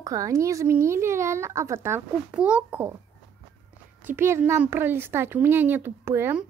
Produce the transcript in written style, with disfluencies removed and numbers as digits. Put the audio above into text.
Они изменили реально аватарку Поко. Теперь нам пролистать. У меня нету Пэм.